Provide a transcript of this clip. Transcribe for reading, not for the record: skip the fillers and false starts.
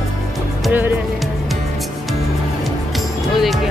अरे अरे अरे, वो देखिए।